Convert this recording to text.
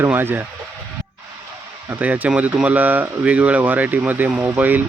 माझ्या. आता याच्यामध्ये तुम्हाला वेगवेगळ्या व्हरायटीमध्ये मोबाईल.